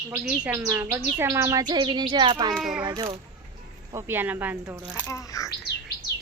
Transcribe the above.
બગીચામાં આમાં જઈને જો આ પાન તોડવા, જો પપિયાના પાન તોડવા.